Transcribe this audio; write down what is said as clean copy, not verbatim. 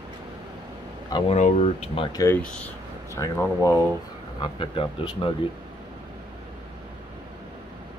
I went over to my case that's hanging on the wall, and I picked out this nugget.